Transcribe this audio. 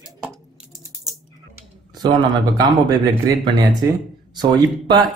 So நம்ம இப்போ combo beyblade create பண்ணியாச்சு. ஸோ இப்போ